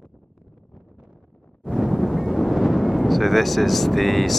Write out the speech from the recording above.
So this is the